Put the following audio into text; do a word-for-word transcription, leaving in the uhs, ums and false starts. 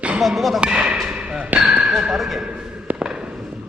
너만 너만 다. 예. 더 빠르게.